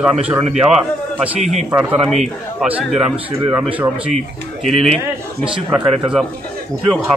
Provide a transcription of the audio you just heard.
रामेश्वराने द्यावा अशी ही प्रार्थना मी आज सिद्ध रामेश्वराशी केलेली. निश्चित प्रकारे त्याचा उपयोग हा.